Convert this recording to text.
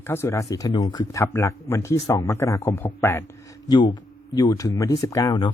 เข้าสู่ราศีธนูคือทับลักวันที่ 2 มกราคม 68 อยู่ถึงวันที่ 19 เนาะ